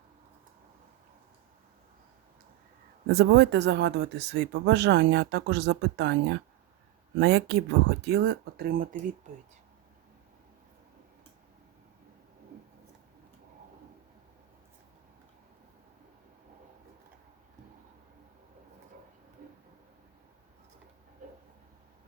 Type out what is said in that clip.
Не забувайте загадувати свої побажання, а також запитання, на які б ви хотіли отримати відповідь.